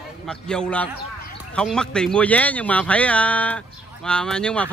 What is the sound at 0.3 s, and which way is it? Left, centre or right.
Speech, centre.